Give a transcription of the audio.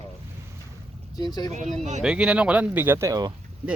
Sinsay ko kunin mo. Be, ginanong ko lang, bigat eh, oh. Hindi.